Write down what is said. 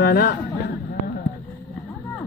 Na.